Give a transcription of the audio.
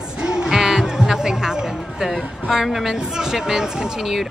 And nothing happened. The armaments shipments continued.